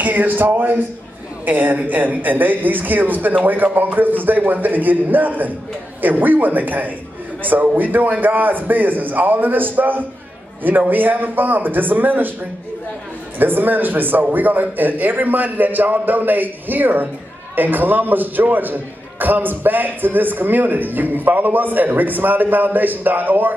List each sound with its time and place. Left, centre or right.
0.0 s a man's voice: right
13.4 s a man's voice: right